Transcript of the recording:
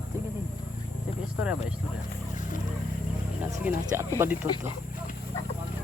Sige, sige. Sige, istorya ba, istorya. Sige na, sige na. Ato ba dito to?